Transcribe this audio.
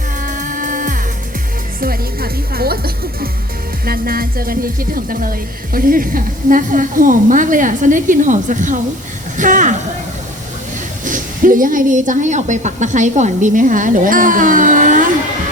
สวัสดีค่ะพี่ฟ้า นานๆเจอกันทีคิดถึงจังเลย โอเคค่ะ นะคะ หอมมากเลยอ่ะฉันได้กลิ่นหอมจากเขาค่ะ หรือยังไงดีจะให้ออกไปปักตะไคร้ก่อนดีไหมคะ หรือว่ายังไงดี อ่า